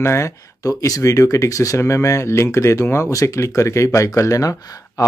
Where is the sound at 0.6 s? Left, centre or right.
Left.